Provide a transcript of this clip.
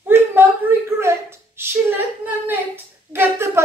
Will Mom regret she let Nanette get the